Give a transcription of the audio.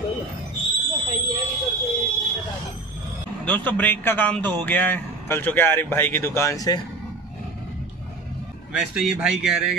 दोस्तों ब्रेक का काम तो हो गया है, कल चुके आरिफ भाई की दुकान से। वैसे तो ये भाई कह रहे हैं।